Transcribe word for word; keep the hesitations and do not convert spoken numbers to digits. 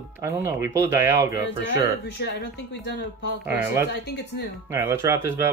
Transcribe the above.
I don't know. We pulled a Dialga uh, for Dialga sure. For sure. I don't think we've done a Palkia. All right, let's, I think it's new. All right, let's wrap this bad